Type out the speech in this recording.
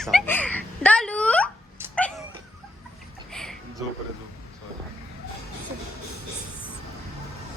डालू. झोप रे झोप, सॉरी.